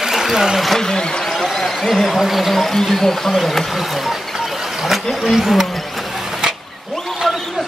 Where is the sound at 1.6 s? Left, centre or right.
Centre.